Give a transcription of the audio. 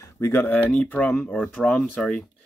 We got an EEPROM, or PROM, sorry.